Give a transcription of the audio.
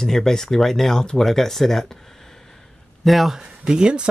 In here basically right now, it's what I've got set at. Now, the inside.